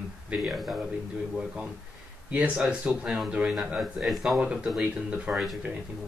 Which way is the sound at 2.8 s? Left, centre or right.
Centre.